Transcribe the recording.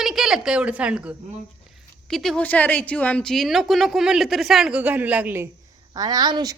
कोणी केलं का एवढं सांडगं? मग. किती हुशार आहे चिऊ आमची. नको नको म्हणलं तरी सांडगं घालू लागले. आणि अनुष.